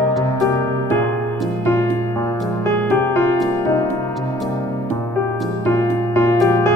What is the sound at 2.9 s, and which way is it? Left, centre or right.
Music, left.